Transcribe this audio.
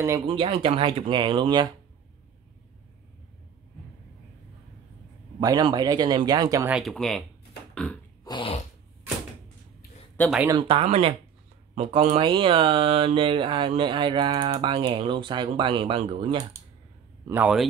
Anh em cũng giá 120.000 luôn nha. 757 để cho anh em giá 120.000. Tới 758 anh em. Một con máy Neaira 3.000 luôn, size cũng 3.000 3.500 nha. Nồi nó.